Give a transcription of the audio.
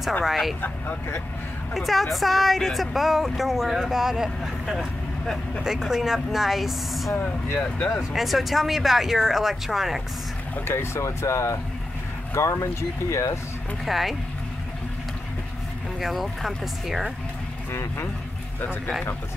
It's all right. Okay. It's outside. It's a boat. Don't worry about it. They clean up nice. Yeah, it does. And so tell me about your electronics. Okay, so it's a Garmin GPS. Okay. And we got a little compass here. Mm-hmm. That's a good compass.